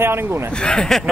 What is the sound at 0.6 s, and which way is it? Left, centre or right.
Speech, centre.